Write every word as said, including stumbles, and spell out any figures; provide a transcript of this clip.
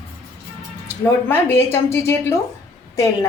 લોટમાં બે ચમચી જેટલું તેલ.